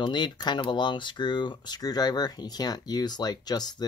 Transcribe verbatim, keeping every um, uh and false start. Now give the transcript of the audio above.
You'll need kind of a long screw screwdriver. You can't use like just